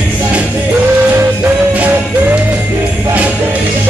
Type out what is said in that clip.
Good vibration.